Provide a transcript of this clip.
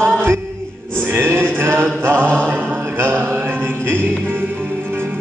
Светят огоньки.